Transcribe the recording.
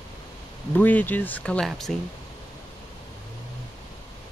Bridges collapsing.